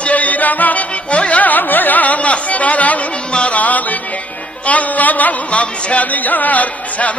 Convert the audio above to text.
Ceyrana, oyan oyan aslaralım maralım. Allam allam seni yar, sen.